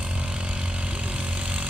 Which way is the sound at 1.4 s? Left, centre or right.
Right.